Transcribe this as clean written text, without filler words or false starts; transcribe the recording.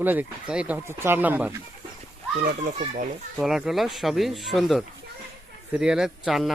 দেখতে চাই, এটা হচ্ছে 4 নাম্বার। তোলা টোলা খুব ভালো। তোলা টোলা সবই সুন্দর। সিরিয়ালের 4।